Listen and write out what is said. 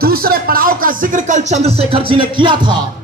दूसरे पड़ाव का जिक्र कल चंद्रशेखर जी ने किया था।